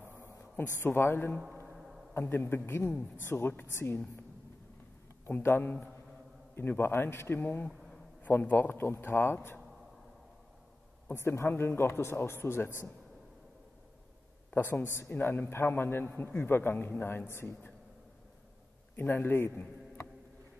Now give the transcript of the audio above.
Uns zuweilen an den Beginn zurückziehen, um dann in Übereinstimmung von Wort und Tat uns dem Handeln Gottes auszusetzen, das uns in einen permanenten Übergang hineinzieht, in ein Leben.